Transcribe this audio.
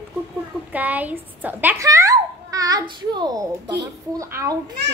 কুট কুট কুট গাইস, দেখাও আজও আমার ফুল আউটফিট।